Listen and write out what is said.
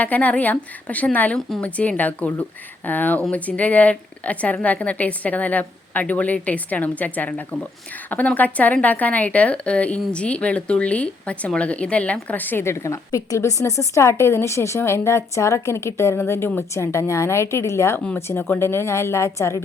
ഉണ്ടാക്കാൻ അറിയാം, പക്ഷെ എന്നാലും ഉമ്മച്ചിയെ ഉണ്ടാക്കുകയുള്ളൂ. ഉമ്മച്ചിന്റെ അച്ചാറുണ്ടാക്കുന്ന ടേസ്റ്റൊക്കെ നല്ല അടിപൊളി ടേസ്റ്റാണ് ഉമ്മച്ചി അച്ചാറുണ്ടാക്കുമ്പോൾ. അപ്പോൾ നമുക്ക് അച്ചാറുണ്ടാക്കാനായിട്ട് ഇഞ്ചി, വെളുത്തുള്ളി, പച്ചമുളക് ഇതെല്ലാം ക്രഷ് ചെയ്തെടുക്കണം. Pickle business start ചെയ്തതിന് ശേഷം എന്റെ അച്ചാറൊക്കെ എനിക്ക് ഇട്ട് തരുന്നത് എന്റെ ഉമ്മച്ചിയാണ് കേട്ടോ. ഞാനായിട്ട് ഇടില്ല, ഉമ്മച്ചിനെ കൊണ്ട് തന്നെ ഞാൻ എല്ലാ അച്ചാറും.